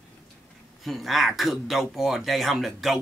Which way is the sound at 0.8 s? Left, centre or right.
Centre.